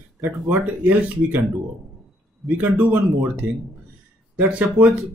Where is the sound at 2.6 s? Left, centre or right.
Right.